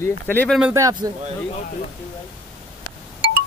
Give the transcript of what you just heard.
चलिए फिर मिलते हैं आपसे।